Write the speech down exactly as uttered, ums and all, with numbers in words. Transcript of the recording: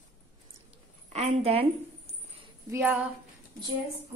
And then we are just